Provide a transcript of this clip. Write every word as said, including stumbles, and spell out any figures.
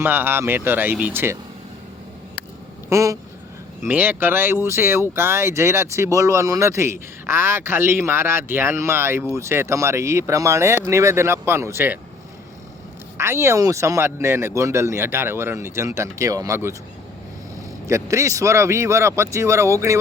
આ મેટર આવી છે. હું મેં કરાવ્યું છે એવું કાંઈ જયરાજસિંહ બોલવાનું નથી. આ ખાલી મારા ધ્યાનમાં આવ્યું છે, તમારે એ પ્રમાણે જ નિવેદન આપવાનું છે. અહીંયા હું સમાજને અને ગોંડલની અઢારે વરણની જનતાને કહેવા માગું છું કે ત્રીસ વર્ષ, વીસ વર્ષ, પચીસ વર્ષ, ઓગણીસ.